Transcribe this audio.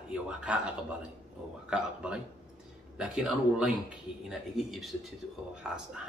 Iyo waa kaa aqbalay oo waa kaa aqbalay, laakiin anigu laynkii inaa iga iibsatid oo xaas ahaan.